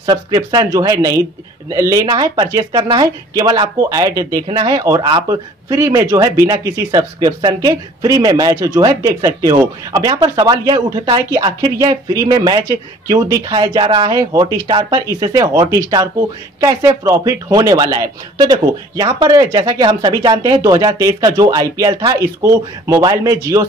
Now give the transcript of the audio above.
Subscription जो है नहीं लेना है, परचेस करना है, केवल आपको ऐड देखना है और आप फ्री में जो है बिना किसी सब्सक्रिप्शन के फ्री में मैच जो है देख सकते हो। अब यहाँ पर सवाल यह उठता है कि आखिर यह फ्री में मैच क्यों दिखाया जा रहा है हॉटस्टार पर, इससे हॉटस्टार को कैसे प्रॉफिट होने वाला है। तो देखो यहाँ पर जैसा कि हम सभी जानते हैं 2023 का जो आईपीएल था इसको मोबाइल में जियो।